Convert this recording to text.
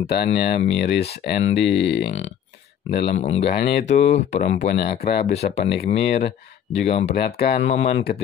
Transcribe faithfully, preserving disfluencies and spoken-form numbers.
Tanya miris ending. Dalam unggahannya itu, perempuan yang akrab disapa Nikmir juga memperlihatkan momen ketika